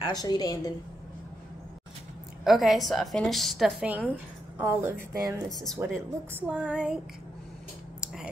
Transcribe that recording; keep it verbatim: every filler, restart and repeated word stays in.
I'll show you the ending. Okay, so I finished stuffing all of them. This is what it looks like. I had